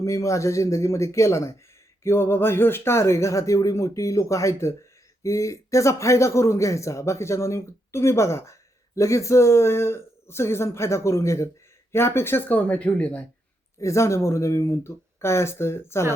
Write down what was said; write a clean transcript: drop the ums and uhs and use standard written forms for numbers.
मी माझ्या जिंदगीमध्ये केला नाही किंवा बाबा ह्यो स्टार आहे, घरात एवढी मोठी लोकं आहेत की त्याचा फायदा करून घ्यायचा. बाकीच्या तुम्ही बघा लगेच सगळेजण फायदा करून घेतात, ही अपेक्षाच केव्हा मी ठेवली नाही. हे जाऊ दे मरू दे, मी म्हणतो काय असतं चला.